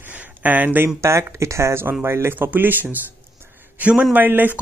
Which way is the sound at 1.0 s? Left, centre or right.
Right.